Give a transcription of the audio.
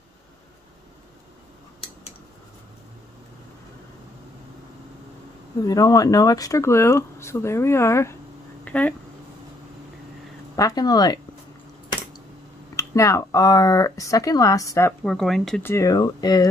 We don't want no extra glue, so there we are. Okay, back in the light. Now, our second last step we're going to do is